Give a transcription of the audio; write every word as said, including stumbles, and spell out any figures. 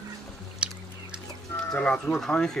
这辣猪肉汤也很。